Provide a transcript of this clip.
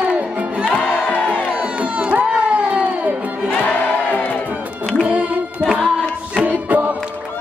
Hej! Nie tak szybko.